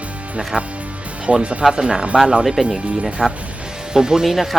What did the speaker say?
นะครับ ทนสภาพสนามบ้านเราได้เป็นอย่างดีนะครับ ปุ่มพวกนี้นะครับ